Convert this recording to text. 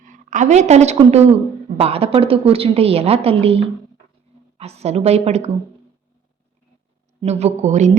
అవే తలుచుకుంటూ బాధపడుతూ కూర్చుంటే ఎలా తల్లి? అస్సలు భయపడకు. నువ్వు కోరింది.